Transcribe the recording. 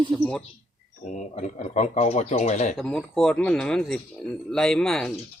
สมุด อันของเก่าบ่จงไว้เลย สมุดโคดมันน่ะมันสิไล่มา